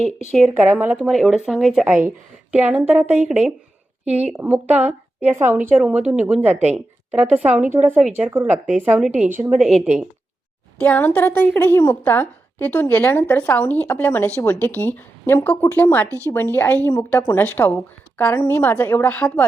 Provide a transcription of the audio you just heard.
Share करा. मला तुम्हाला एवढं सांगायचं आहे. त्यानंतर आता इकडे ही मुक्ता या सावनीच्या रूममधून निघून जाते. तर आता सावनी थोडासा विचार करू लागते. सावनी टेन्शनमध्ये येते. त्यानंतर आता इकडे ही मुक्ता तिथून गेल्यानंतर सावनी आपल्या मनाशी बोलते की नेमकं कुठल्या मातीची बनली आहे ही मुक्ता कुणास ठाऊक, कारण मी माझा एवढा हात.